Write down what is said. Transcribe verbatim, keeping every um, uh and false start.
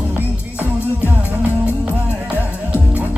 ഒരു ഗാനം പാടാൻ.